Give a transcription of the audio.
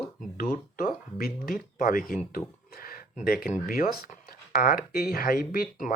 দ্রুত বৃদ্ধি পাবে কিন্তু। দেখেন বিয়স, আর এই হাইব্রিড।